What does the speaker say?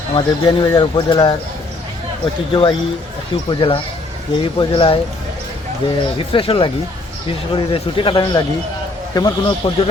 আমাদের বিয়ানীবাজার উপজেলার ঐতিহ্যবাহী একটি উপজেলা। এই উপজেলায় যে রিফ্রেশের লাগি, বিশেষ করে যে ছুটি কাটানোর লাগি তেমন কোনো পর্যটন।